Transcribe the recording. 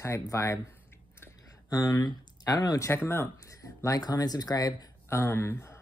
Type vibe. I don't know, check them out. Like, comment, subscribe.